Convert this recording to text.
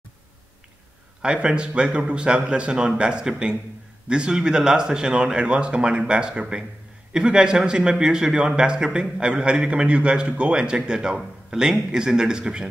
Hi friends, welcome to 7th lesson on Bash scripting. This will be the last session on advanced command in Bash scripting. If you guys haven't seen my previous video on Bash scripting, I will highly recommend you guys to go and check that out. The link is in the description.